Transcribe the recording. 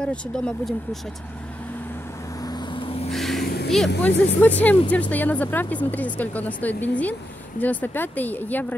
Короче, дома будем кушать. И пользуясь случаем тем, что я на заправке, смотрите, сколько у нас стоит бензин. 95-й евро.